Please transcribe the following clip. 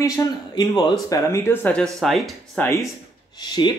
Involves parameters such as site, size, shape.